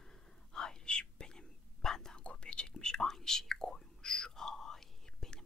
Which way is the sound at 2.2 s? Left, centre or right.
Left.